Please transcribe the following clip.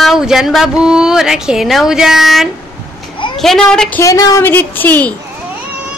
উজান বাবু, ওটা খেয়ে নাও। উজান খেয়ে নাও, ওটা খেয়ে নাও, আমি দিচ্ছি।